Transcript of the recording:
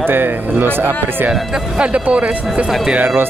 Los apreciará. El de pobres. A tirar.